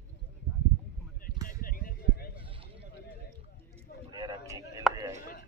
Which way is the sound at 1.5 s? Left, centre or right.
Left.